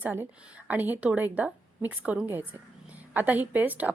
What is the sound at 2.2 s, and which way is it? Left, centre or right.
Speech, right.